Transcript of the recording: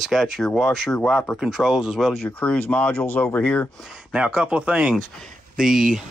It's got your washer, wiper controls, as well as your cruise modules over here. Now, a couple of things. The